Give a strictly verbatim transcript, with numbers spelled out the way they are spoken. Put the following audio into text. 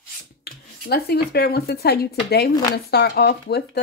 Let's see what Spirit wants to tell you today. We're going to start off with the